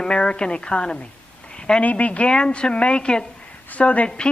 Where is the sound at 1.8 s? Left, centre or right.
Left.